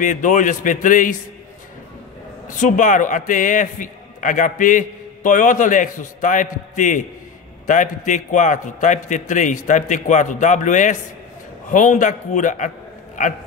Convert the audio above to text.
SP2, SP3, Subaru ATF, HP, Toyota Lexus Type T, Type T4, Type T3, Type T4 WS, Honda Acura.